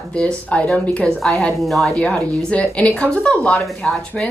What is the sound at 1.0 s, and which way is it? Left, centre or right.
Speech, centre.